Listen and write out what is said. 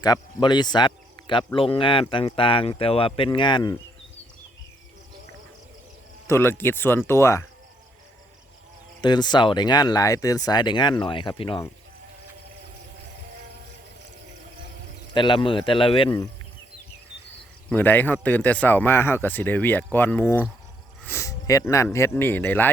กับบริษัท กับโรงงานต่างๆ แต่ว่าเป็นงานธุรกิจส่วนตัว ตื่นเช้าได้งานหลาย ตื่นสายได้งานน้อยครับพี่น้อง แต่ละมื้อแต่ละเว็น มื้อใดเฮาตื่นแต่เช้ามา เฮาก็สิได้เวียกก่อนหมู่ เฮ็ดนั่นเฮ็ดนี่ได้หลาย